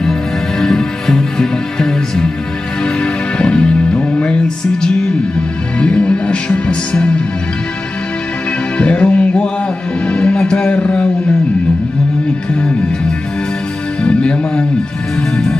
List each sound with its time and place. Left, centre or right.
0.0 s music: centre
5.8 s music: left
8.7 s music: left
14.0 s music: left